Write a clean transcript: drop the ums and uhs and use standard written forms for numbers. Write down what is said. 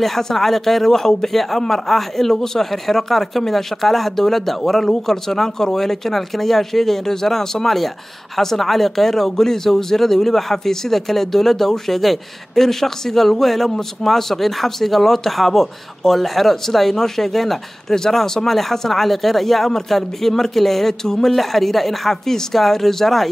Xasan Cali Kheyre waxa uu bixiyay amar ah in lagu soo xirxiro qaar ka mid ah shaqaalaha dowladda. Warar lagu kalsoonaan karo oo helay janaalkan ayaa sheegaya in ra-iisul wasaaraha Soomaaliya Xasan Cali Kheyre oo golihiisa wasiirada weliba xafiisyada kale ee dowladda u sheegay in shakhsiga lagu helo musuq maasuq in xabsiga loo taxaabo oo la xiro. Sida ay noo sheegeenna, ra-iisul wasaaraha Soomaaliya Xasan Cali Kheyre ayaa amarkan bixiyay markii la helay tuhmo la xiriira in xafiiska ra-iisul wasaaraha.